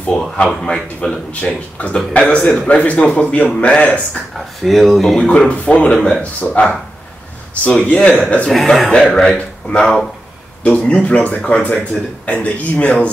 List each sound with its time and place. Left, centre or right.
0.2 s a man's voice: centre
1.3 s speech: left
4.6 s speech: centre
5.1 s a man's voice: centre
5.5 s speech: left
8.5 s a man's voice: centre; by 13.1 s left